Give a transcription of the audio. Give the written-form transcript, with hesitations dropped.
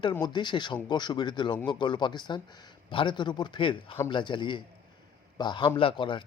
মধ্যেই সেই সংঘর্ষ বিরতি লঙ্ঘন করল পাকিস্তান। ভারতের উপর ফের হামলা চালিয়ে বা হামলা করার।